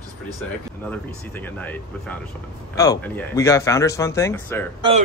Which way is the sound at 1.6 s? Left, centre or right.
Centre.